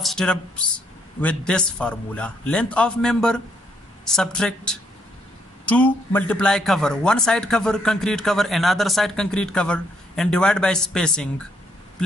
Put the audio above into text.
Stirrups with this formula: length of member subtract 2 multiply cover, one side cover concrete cover, another side concrete cover, and divide by spacing.